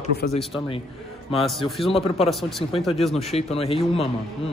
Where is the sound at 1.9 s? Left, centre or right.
Centre.